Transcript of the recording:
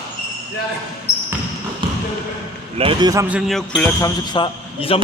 Red 36, black 34. 2점.